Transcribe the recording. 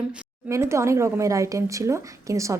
মেনুতে অনেক রকমের আইটেম ছিল, কিন্তু সব।